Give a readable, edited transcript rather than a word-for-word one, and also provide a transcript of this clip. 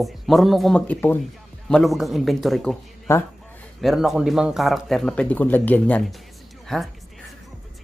Marunong ko mag-ipon. Maluwag ang inventory ko. Ha? Meron akong limang karakter na pwede kong lagyan yan. Ha?